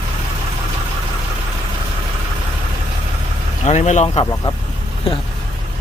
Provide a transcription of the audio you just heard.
อันนี้ไม่ลองขับหรอกครับ